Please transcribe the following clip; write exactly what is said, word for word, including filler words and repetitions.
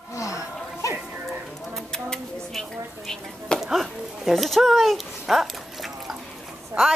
My phone is not working and I have to. There's a toy. Oh. I.